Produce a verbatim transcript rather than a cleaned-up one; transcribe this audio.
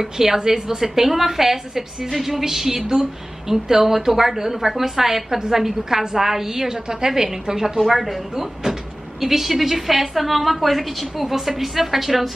Porque às vezes você tem uma festa, você precisa de um vestido, então eu tô guardando. Vai começar a época dos amigos casar aí, eu já tô até vendo, então eu já tô guardando. E vestido de festa não é uma coisa que, tipo, você precisa ficar tirando seu